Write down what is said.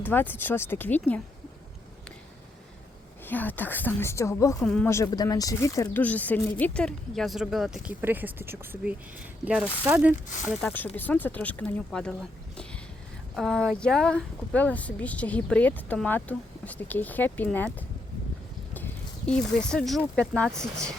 26 квітня. Я так стану з цього боку, може, буде менше вітер, дуже сильний вітер. Я зробила такий прихисточок собі для розсади, але так, щоб і сонце трошки на нього падало. Я купила собі ще гібрид томату, ось такий Happy Net. І висаджу 15.